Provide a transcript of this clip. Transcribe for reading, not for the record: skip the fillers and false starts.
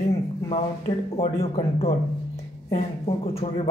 Mounted audio control input को छोड़ के।